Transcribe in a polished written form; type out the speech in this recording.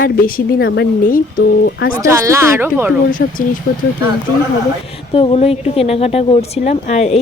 আর বেশি দিন আমার নেই, তো আস্তে আস্তে তো একটু একটু করে সব জিনিসপত্র কিনতেই হবে। তো ওগুলো একটু কেনাকাটা করছিলাম। আর এই।